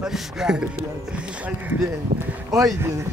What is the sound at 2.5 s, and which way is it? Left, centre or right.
Speech, right.